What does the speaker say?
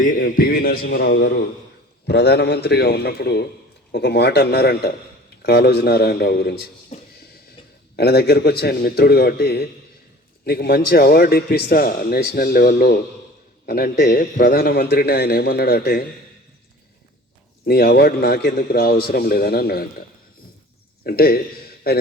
PV Narasimha Rao గారు ప్రధానమంత్రిగా ఉన్నప్పుడు ఒక మాట అన్నారంట కాళోజీ నారాయణరావు గురించి. ఆయన దగ్గరకు వచ్చి, ఆయన మిత్రుడు కాబట్టి, నీకు మంచి అవార్డు ఇప్పిస్తా నేషనల్ లెవెల్లో అని అంటే, ప్రధానమంత్రిని ఆయన ఏమన్నాడంటే, నీ అవార్డు నాకెందుకు రా, అవసరం లేదని అన్నాడంట. అంటే ఆయన.